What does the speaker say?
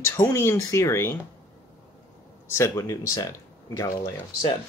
Newtonian theory said what Newton said, Galileo said.